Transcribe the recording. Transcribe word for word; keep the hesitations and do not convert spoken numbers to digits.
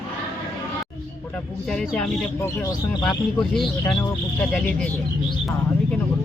ওটা বুক জ্বালিয়েছে, আমি তো ওকে ওর সঙ্গে বাতনি করছি, ওখানে ও বুকটা জ্বালিয়ে দিয়েছে। আমি কেন করবো?